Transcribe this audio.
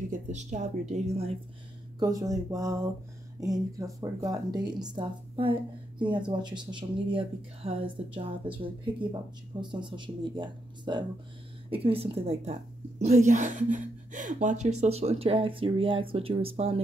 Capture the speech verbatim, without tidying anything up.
You get this job, your dating life goes really well, and you can afford to go out and date and stuff, but then you have to watch your social media because the job is really picky about what you post on social media. So it could be something like that. But yeah, watch your social interacts, your reacts, what you're responding.